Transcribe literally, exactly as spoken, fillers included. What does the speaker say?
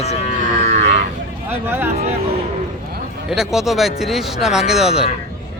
এটা কত ভাই, তিরিশ না ভাঙে দেওয়া যায়?